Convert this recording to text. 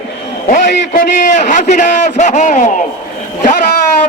ওই খুনি হাসিনা সহ যারা।